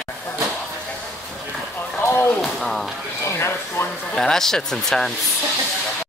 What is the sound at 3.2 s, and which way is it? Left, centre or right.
Speech, left.